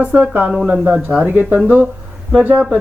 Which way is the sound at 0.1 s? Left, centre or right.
Right.